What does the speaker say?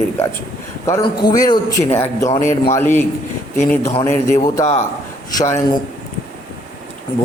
কাছে। কারণ কুবের হচ্ছেন এক ধনের মালিক, তিনি ধনের দেবতা স্বয়ং।